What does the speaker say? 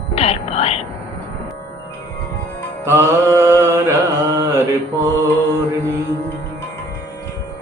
তারপর? তার আর পর নেই।